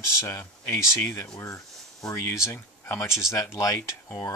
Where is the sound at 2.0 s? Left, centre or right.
Left.